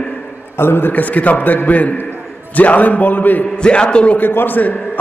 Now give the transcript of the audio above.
আলেমদের কাছে কিতাব দেখবেন, যে আলেম বলবে যে এত লোকে করছে।